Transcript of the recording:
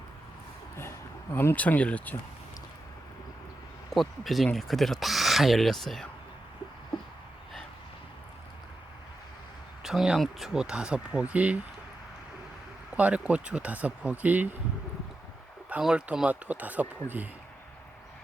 엄청 열렸죠. 꽃 맺은 게 그대로 다 열렸어요. 청양초 5포기, 꽈리고추 5포기, 방울토마토 5포기.